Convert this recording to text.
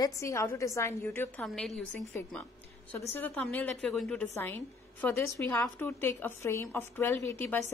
Let's see how to design YouTube thumbnail using Figma. So this is the thumbnail that we are going to design. For this, we have to take a frame of 1280 by